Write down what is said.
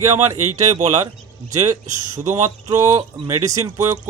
আমার এইটাই বলার যে শুধুমাত্র মেডিসিন প্রয়োগ।